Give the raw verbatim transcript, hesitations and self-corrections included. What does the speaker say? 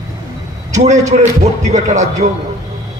চোরে চোরে ভর্তি একটা রাজ্য।